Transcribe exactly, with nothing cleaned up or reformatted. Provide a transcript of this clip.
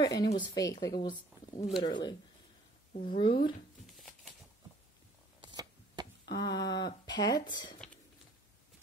And it was fake. Like, it was literally rude. Uh, pet.